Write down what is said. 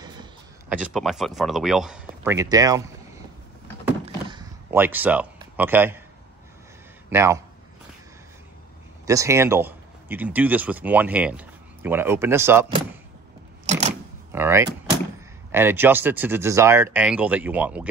I just put my foot in front of the wheel, bring it down like so, okay? Now, this handle, you can do this with one hand. You want to open this up, all right, and adjust it to the desired angle that you want. We'll get